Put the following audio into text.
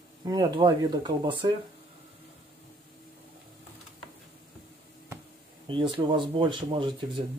У меня два вида колбасы. Если у вас больше, можете взять.